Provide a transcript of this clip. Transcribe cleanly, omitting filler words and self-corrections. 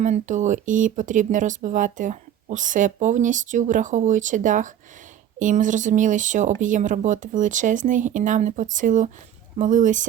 І потрібно розбивати усе повністю, враховуючи дах. І ми зрозуміли, що об'єм роботи величезний, і нам не по силу, молилися.